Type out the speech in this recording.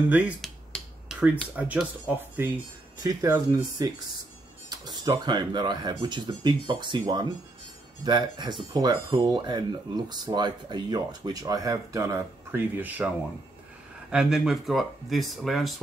And these prints are just off the 2006 Stockholm that I have, which is the big boxy one that has the pull-out pool and looks like a yacht, which I have done a previous show on. And then we've got this lounge suite.